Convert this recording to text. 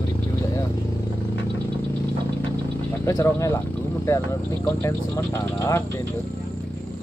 Review ya. Ada cara ngaé lagu model ini konten sementara gitu.